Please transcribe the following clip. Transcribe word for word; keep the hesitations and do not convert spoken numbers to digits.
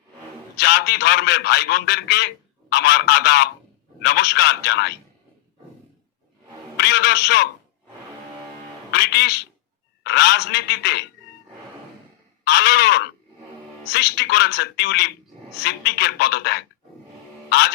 জাতি ধর্মের ভাই বোনদেরকে আমার আদাব, নমস্কার জানাই। প্রিয় দর্শক, ব্রিটিশ রাজনীতিতে আলোড়ন সৃষ্টি করেছে টিউলিপ সিদ্দিকের পদত্যাগ। আজ।